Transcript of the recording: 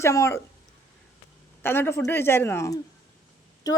തന്നിട്ട് ഫുഡ് കഴിച്ചായിരുന്നോ?